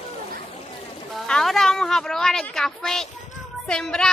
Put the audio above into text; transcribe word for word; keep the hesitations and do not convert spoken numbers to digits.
Ahora vamos a probar el café sembrado.